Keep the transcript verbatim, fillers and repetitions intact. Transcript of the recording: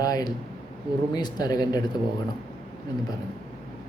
ഉറുമീസ് തരകന്റെ അടുത്ത് പോകണം എന്ന് പറഞ്ഞു.